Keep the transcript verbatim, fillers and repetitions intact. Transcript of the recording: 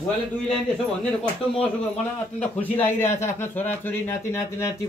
बुवाले दुई लाइन यसो भन्दैन, कस्तो महसुस भयो? मलाई अत्यन्त खुसी लागिरहेछ आफ्ना छोराछोरी नाति नाति नाति।